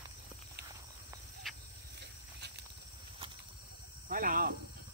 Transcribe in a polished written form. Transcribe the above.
Phải là.